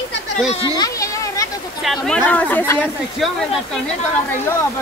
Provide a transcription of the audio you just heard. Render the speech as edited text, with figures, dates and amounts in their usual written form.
Pues sí. Bueno, sí es cierto. Sección, el doctorcito la arregló.